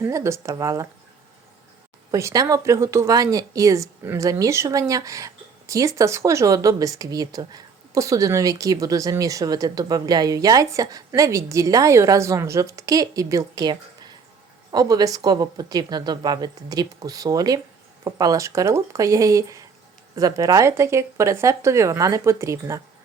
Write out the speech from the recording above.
Не доставала. Почнемо приготування із замішування тіста, схожого до бисквіту. Посудину, в якій буду замішувати, додаю яйця, не відділяю разом жовтки і білки. Обов'язково потрібно додати дрібку солі. Попала шкаралупка, я її забираю, так як по рецептові вона не потрібна.